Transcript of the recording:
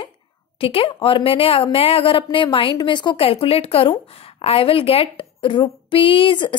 ठीक है। और मैं अगर अपने माइंड में इसको कैलकुलेट करूं, I will get rupees.